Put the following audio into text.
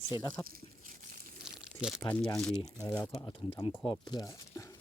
เสร็จแล้วครับ เสียบพันอย่างดีแล้วเราก็เอาถุงดำครอบเพื่อ